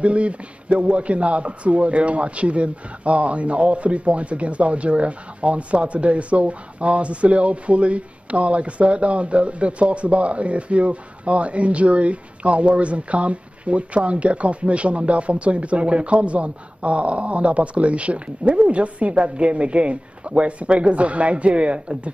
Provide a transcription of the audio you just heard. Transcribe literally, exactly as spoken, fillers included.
Believe they're working hard towards you know, achieving uh, you know, all three points against Algeria on Saturday. So, uh, Cecilia, hopefully, uh, like I said, uh, the, the talks about a few uh, injury uh, worries in camp. We'll try and get confirmation on that from Tony Bitoni okay. when it comes on uh, on that particular issue. Maybe we just see that game again where Super Eagles of Nigeria.